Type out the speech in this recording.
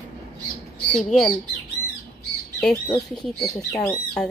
Si bien estos hijitos están